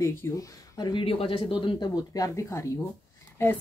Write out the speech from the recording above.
देखियो। और वीडियो का जैसे 2 दिन तक बहुत प्यार दिखा रही हो, ऐसे।